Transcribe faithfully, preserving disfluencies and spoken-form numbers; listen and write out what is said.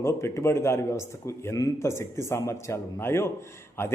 పెట్టుబడిదారీ వ్యవస్థకు ఎంత శక్తి సామర్థ్యాలు ఉన్నాయో అదే.